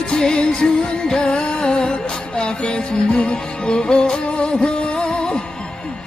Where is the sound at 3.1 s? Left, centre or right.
Left.